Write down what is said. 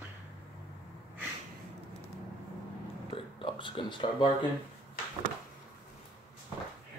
Dog's gonna start barking.